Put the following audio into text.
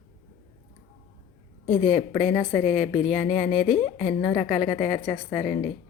ఇది ఎప్పుడైనా సరే బిర్యానీ అనేది ఎన్నో రకాలుగా తయారు చేస్తారండి.